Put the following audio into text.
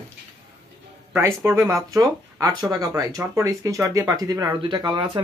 Price পড়বে মাত্র 800 টাকা প্রাইস। ঝটপট স্ক্রিনশট দিয়ে পাঠিয়ে দেবেন। আরো দুইটা কালার আছে।